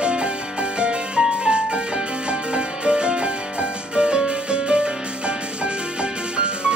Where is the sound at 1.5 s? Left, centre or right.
Right.